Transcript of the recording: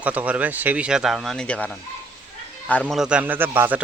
কত পড়বে সে বিষয়ে ধারণা নিতে পারেন। আর মূলত এমনিতে বাজেট।